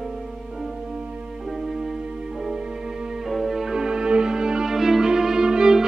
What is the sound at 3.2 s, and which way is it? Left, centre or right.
Music, centre.